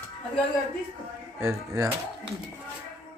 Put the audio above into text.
అది కాదు కాదు, తీసుకో. ఏది ఇదా?